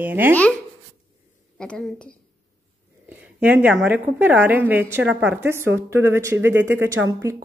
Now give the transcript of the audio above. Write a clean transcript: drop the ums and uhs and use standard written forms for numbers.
Bene. E andiamo a recuperare invece la parte sotto dove vedete che c'è un piccolo.